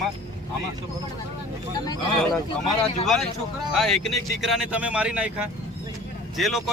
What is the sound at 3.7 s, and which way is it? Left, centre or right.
Speech, centre.